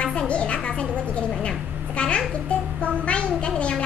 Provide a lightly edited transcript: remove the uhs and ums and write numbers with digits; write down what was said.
Kawasan dia ialah kawasan 2, 3, 5, 6. Sekarang kita combinekan dengan yang